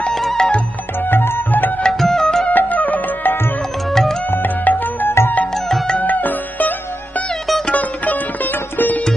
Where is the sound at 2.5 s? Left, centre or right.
Left.